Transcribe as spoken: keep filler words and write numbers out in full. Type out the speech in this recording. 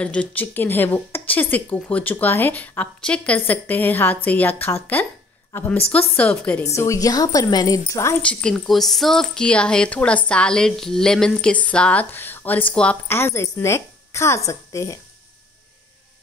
जो चिकन है वो अच्छे से कुक हो चुका है, आप चेक कर सकते हैं हाथ से या खाकर। अब हम इसको सर्व करेंगे। सो, यहाँ पर मैंने ड्राई चिकन को सर्व किया है थोड़ा सैलेड लेमन के साथ, और इसको आप as a snack खा सकते हैं।